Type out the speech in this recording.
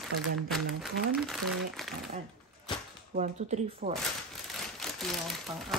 Paganda ng konti. Ayan. 1, 2, 3, 4. Yung pang